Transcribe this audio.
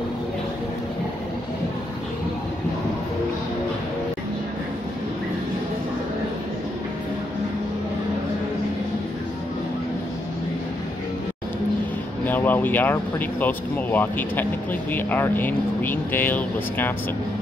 Now, while we are pretty close to Milwaukee, technically we are in Greendale, Wisconsin.